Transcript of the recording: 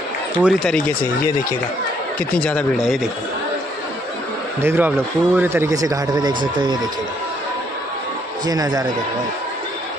पूरी तरीके से। ये देखिएगा कितनी ज़्यादा भीड़ है, ये देखो, देख रहे हो आप लोग पूरे तरीके से घाट पे देख सकते हो। ये देखिएगा, ये नज़ारे देखो भाई।